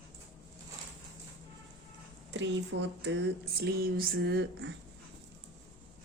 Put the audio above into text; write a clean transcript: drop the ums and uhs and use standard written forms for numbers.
3/4 sleeves.